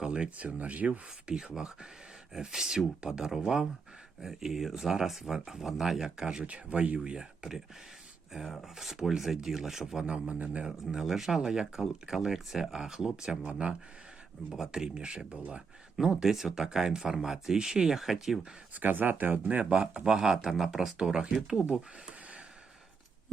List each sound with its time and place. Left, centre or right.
0.0 s speech: centre
0.3 s speech: right
1.5 s speech: centre
10.3 s a man's voice: right
10.7 s speech: centre; by 15.6 s right
16.0 s speech: centre
18.7 s speech: right; by 21.3 s centre